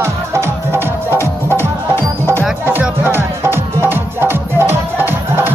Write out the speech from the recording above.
ডাকতেছে আপনার।